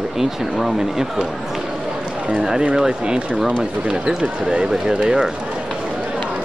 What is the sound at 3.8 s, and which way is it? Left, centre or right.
Speech, right.